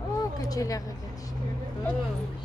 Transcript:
Качеляга кетишти.